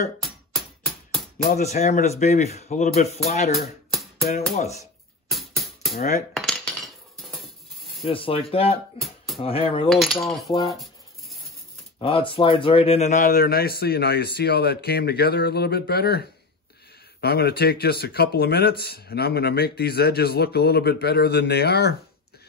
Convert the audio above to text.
And I'll just hammer this baby a little bit flatter than it was. All right, just like that. I'll hammer those down flat. It slides right in and out of there nicely. And now you see how that came together a little bit better. Now I'm going to take just a couple of minutes and I'm going to make these edges look a little bit better than they are.